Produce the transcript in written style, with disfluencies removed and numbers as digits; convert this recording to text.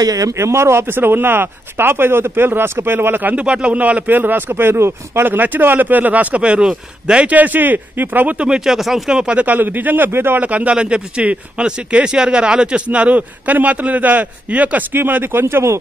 MRO ఆఫీసులో ఉన్న staff ఏదైతే పేర్లు రాసుకుపోయారు, వాళ్ళకి అందుబాటులో ఉన్న వాళ్ళ పేర్లు రాసుకుపోయారు, వాళ్ళకి నచ్చిన వాళ్ళ పేర్లు రాసుకుపోయారు. దయచేసి ఈ ప్రభుత్వం ఇచ్చే ఒక సంక్షేమ పథకాలు నిజంగా బీద వాళ్ళకి అందాలని చెప్పేసి మన కేసీఆర్ గారు ఆలోచిస్తున్నారు. కానీ మాత్రం లేదా ఈ యొక్క స్కీమ్ అనేది కొంచెము.